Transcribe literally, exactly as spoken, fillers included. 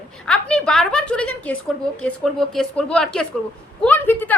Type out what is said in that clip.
আপনি বারবার চলে যান, কেস করব, কেস করব, কেস করব আর কেস করব। কোন ভিত্তিতে?